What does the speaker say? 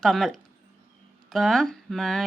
கமல். க ம.